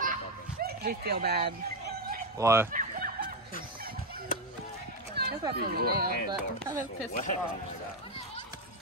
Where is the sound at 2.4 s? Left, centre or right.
Centre.